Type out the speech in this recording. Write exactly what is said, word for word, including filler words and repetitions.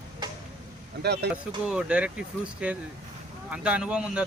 అంటే అతను బస్సుకు డైరెక్ట్ ఫ్యూజ్ చే అంత అనుభవం ఉంది.